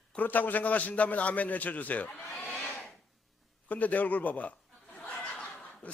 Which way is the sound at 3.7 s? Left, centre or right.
Left.